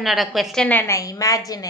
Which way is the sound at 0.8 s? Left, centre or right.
Left.